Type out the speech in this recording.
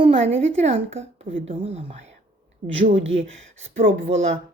У мене вітрянка, повідомила Майя. Джуді спробувала.